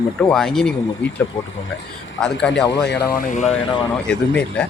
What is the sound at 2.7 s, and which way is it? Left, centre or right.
Speech, left.